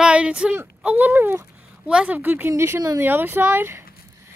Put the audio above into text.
It's in a little less of good condition than the other side.